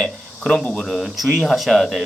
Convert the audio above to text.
그런 부분을 주의하셔야 될.